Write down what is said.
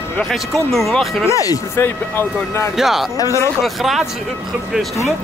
We hebben geen seconde hoeven wachten. We hebben een privéauto naar de En we zijn ook gratis stoelen.